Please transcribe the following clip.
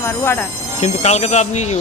আমার অর্ডার। কিন্তু কালকে তো আপনি।